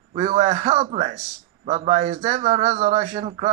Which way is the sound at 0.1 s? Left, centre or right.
Centre.